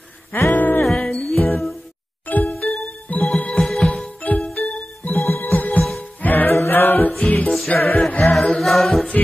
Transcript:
And you. Hello, teacher. Hello, teacher.